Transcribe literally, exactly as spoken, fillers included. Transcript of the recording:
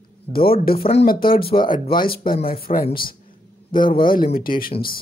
Though different methods were advised by my friends, there were limitations.